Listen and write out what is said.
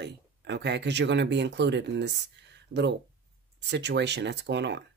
Okay, because you're going to be included in this little situation that's going on.